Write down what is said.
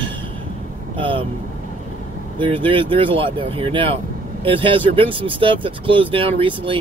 There is a lot down here. Now, has there been some stuff that's closed down recently?